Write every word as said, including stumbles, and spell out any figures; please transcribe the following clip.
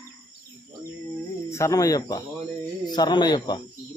சரணமையப்பா, சரணமையப்பா.